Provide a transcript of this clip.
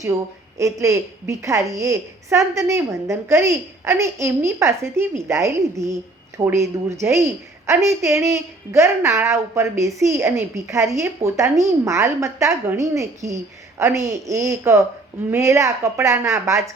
એટલે ભિખારીએ સંતને વંદન કરી અને એમની પાસેથી વિદાય લીધી. થોડે દૂર જઈ અને તેણે ગરનાળા ઉપર બેસી અને ભિખારીએ પોતાની માલમત્તા ગણી નાખી અને એક મેલા કપડાના બાચકા.